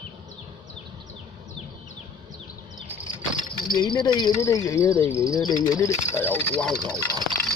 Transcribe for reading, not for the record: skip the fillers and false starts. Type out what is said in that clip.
Nghỉ nó đi, nghỉ nó đi, nghỉ nó đi, nghỉ nó đi, nghỉ nó đi. Trời ơi, wow, wow, wow.